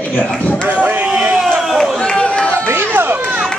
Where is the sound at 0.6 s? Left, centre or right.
Right.